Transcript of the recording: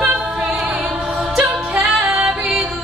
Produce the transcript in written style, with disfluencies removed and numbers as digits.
Refrain, don't carry the